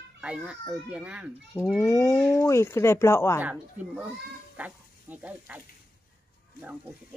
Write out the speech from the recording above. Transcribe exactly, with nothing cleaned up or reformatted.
ไปงะเออเพียงงาน โอ้ยคือได้เปล่าอ่ะ จากกิมเออตัดให้ก็ตัด ดองกูสิ